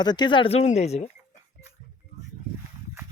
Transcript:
आता ते झाड जळून द्यायचं का?